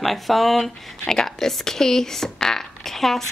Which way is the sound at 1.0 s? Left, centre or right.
Centre.